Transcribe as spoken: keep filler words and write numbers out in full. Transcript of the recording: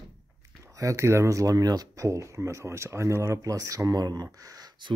Oyoq tiylarimiz laminat pol, hurmatli obunachilar. Aynalari plastik ramlardan. Suv.